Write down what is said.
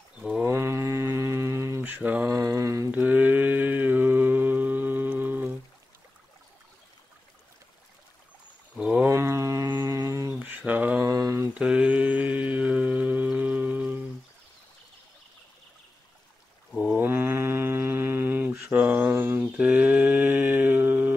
Om Shanti. Om Shanti. Om Shanti.